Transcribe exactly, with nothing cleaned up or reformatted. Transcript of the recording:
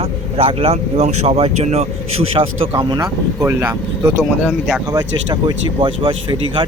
রাখলাম এবং সবার জন্য সুস্বাস্থ্য কামনা করলাম। তো তোমাদের আমি দেখাবার চেষ্টা করছি বজবজ ফেরিঘাট।